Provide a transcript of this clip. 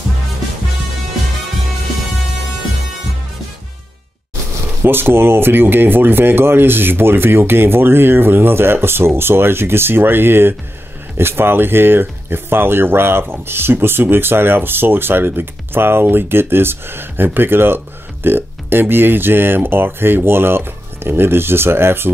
What's going on, Video Game Voter Vanguardians? It's your boy, the Video Game Voter, here with another episode. So as you can see right here, it's finally here. It finally arrived. I'm super, super excited. I was so excited to finally get this and pick it up. The NBA Jam Arcade 1-Up, and it is just an absolute